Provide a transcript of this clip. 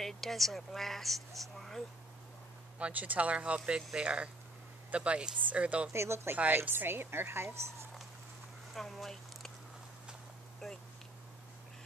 It doesn't last as long. Why don't you tell her how big they are? The bites, or the They look like hives. Bites, right? Or hives? Like.